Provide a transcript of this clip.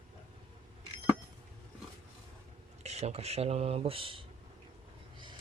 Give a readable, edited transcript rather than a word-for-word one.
Kasyang kasya lang mga boss.